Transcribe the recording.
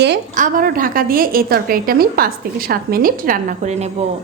আবারও ঢাকা দিয়ে এই তরকারিটা আমি 5 থেকে 7 মিনিট রান্না করে নেব।